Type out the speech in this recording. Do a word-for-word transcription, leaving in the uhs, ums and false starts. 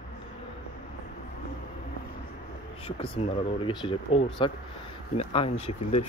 Şu kısımlara doğru geçecek olursak yine aynı şekilde.